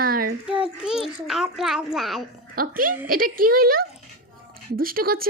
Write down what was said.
ওকে, এটা কি হইলো? দুষ্ট করছে।